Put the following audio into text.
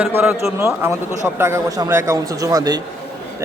করার জন্য আমাদের তো সব টাকা পয়সা আমরা অ্যাকাউন্টসে জমা দিই।